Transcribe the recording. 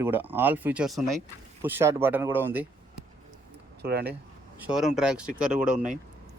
కూడా all features ఉన్నాయి. Push start button కూడా ఉంది చూడండి. Showroom track sticker కూడా ఉన్నాయి.